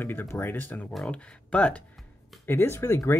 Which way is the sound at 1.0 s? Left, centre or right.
Centre.